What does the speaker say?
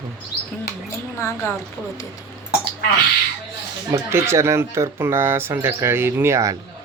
म्हणून अंगावर पळत येतो. मग त्याच्यानंतर पुन्हा संध्याकाळी मी आलो.